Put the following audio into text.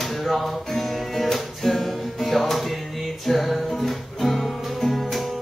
จะรอเพื่อเธอขอเพียงให้เธอรู้